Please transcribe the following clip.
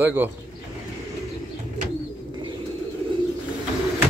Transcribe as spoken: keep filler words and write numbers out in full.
Tego.